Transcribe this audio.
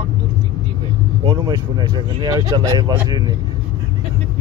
Facturi fictive. O nu mai spune așa, că nu e așa la evaziune.